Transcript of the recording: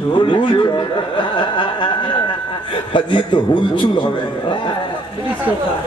अजीत हुलचुल हवे।